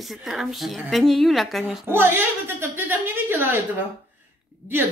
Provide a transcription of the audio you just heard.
Это вообще, это не Юля, конечно. Ой, я вот это, ты там не видела этого? Деда?